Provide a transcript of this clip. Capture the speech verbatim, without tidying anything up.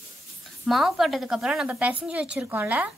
மாவு போட்டதுக்கப்புறம் நம்ம பிசைஞ்சு வச்சுருக்கோம்ல.